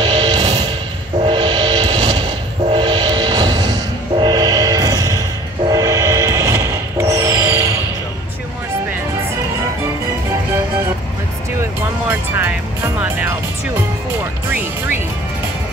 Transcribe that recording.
Two more spins. Let's do it one more time. Come on now. 2, 4, 3, 3.